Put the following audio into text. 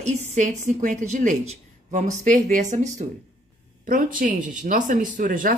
E 150 de leite. Vamos ferver essa mistura. Prontinho, gente. Nossa mistura já